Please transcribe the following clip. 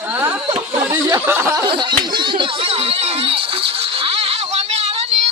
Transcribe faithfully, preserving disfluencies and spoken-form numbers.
મરી ગયા.